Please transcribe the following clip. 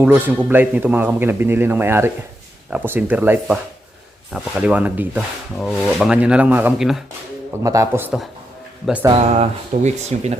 Colors yung cube light nito, mga kamukil, na binili ng may-ari. Tapos center light pa. Napakaliwanag dito. O, abangan nyo na lang, mga kamukil, na pag matapos to. Basta 2 weeks yung pinaka